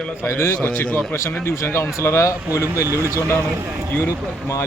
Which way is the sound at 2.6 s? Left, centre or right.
Right.